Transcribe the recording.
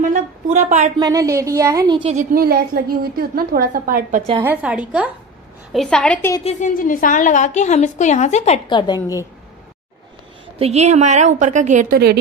मतलब पूरा पार्ट मैंने ले लिया है, नीचे जितनी लेस लगी हुई थी उतना थोड़ा सा पार्ट बचा है साड़ी का। ये 33.5 इंच निशान लगा के हम इसको यहाँ से कट कर देंगे। तो ये हमारा ऊपर का घेर तो रेडी।